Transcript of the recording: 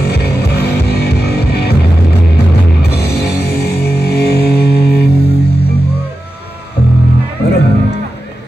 Bueno.